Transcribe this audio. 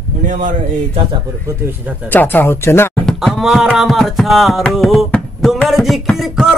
উনি আমার এই চাচা, প্রতিবেশী চাচা। চাচা হচ্ছে না। আমার আমার ছাড়ো দমের জিকির করো।